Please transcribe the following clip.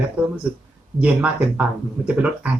และเพิ่มรู้สึกเย็นมากเกินไป มันจะไปลดการ